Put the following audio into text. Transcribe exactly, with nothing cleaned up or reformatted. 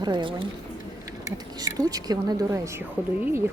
Гривень. А такі штучки, вони, до речі, ходові, їх.